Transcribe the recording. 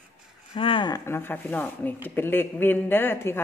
5 นะคะพี่น้อง นี่จะเป็นเลขวินเด้อที่ค่ะ